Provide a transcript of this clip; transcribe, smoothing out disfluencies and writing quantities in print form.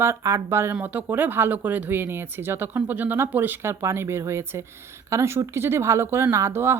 8 বারের মতো করে ভালো করে ধুয়ে নিয়েছি, যতক্ষণ পর্যন্ত না পরিষ্কার পানি বের হয়েছে। কারণ শুটকি যদি ভালো করে না ধোয়া